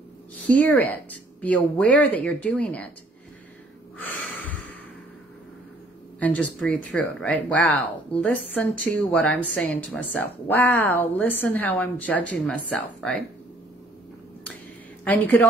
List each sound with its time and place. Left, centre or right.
0.5 s speech: centre
4.0 s a sound: centre
6.1 s a woman's voice: centre
15.0 s a woman's voice: centre